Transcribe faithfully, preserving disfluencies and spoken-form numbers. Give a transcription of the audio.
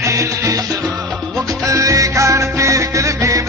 وقت اللي كان في قلبي.